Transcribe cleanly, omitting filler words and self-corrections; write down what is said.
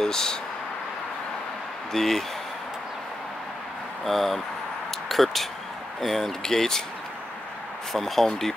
Is the crypt and gate from Home Depot.